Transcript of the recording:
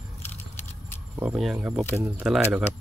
บ่เป็นหยังครับ บ่เป็นอันตรายดอกครับ